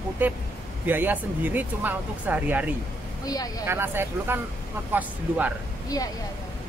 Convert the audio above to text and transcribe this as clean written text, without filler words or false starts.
Kutip biaya sendiri cuma untuk sehari-hari. Oh iya. Karena saya dulu kan ngekos di luar. Iya.